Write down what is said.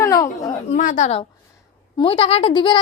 শোনো মা, দাঁড়াও, মুই টাকাটা দিবে।